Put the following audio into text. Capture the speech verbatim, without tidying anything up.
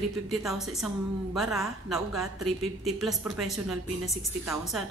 three hundred fifty thousand isang bara na ugat, three hundred fifty plus professional fee na sixty thousand.